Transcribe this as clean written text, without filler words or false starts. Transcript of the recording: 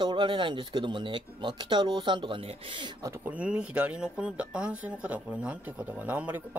おられないんですけどもね、まあ、鬼太郎さんとかね、あとこれ耳左のこの男性の方はこれなんていう方かな、あんまり、